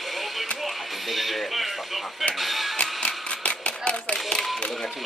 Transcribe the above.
I can dig in here and start talking. I was like, You're looking at too.